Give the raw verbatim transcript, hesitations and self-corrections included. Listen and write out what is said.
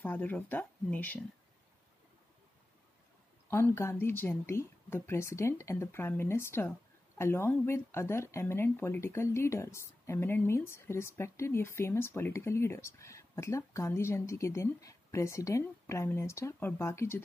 Father of the nation. On Gandhi Jayanti, the President and the Prime Minister, along with other eminent political leaders, eminent means respected या famous political leaders, मतलब गांधी जयंती के दिन president, prime minister और बाकी जितने।